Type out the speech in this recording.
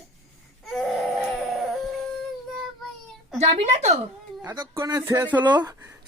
যাবি না তো? এতক্ষণে শেষ হলো।